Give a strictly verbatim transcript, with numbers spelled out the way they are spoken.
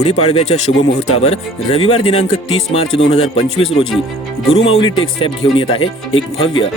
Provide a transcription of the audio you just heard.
गुढीपाडव्याच्या शुभमुहूर्तावर रविवार दिनांक तीस मार्च दोन हजार पंचवीस रोजी गुरुमाऊली टेक्सफॅब घेऊन येत आहे एक भव्य.